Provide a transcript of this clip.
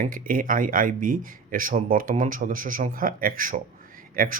AIIB এর সব বর্তমান সদস্য সংখ্যা 100। 100।